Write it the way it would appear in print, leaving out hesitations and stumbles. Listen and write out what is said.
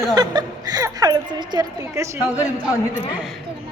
हळूच विचारते कशी. खाऊ, गरीब खाऊन इथं खाऊ.